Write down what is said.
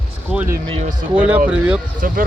З Колі ми його собирали. Коля, привет.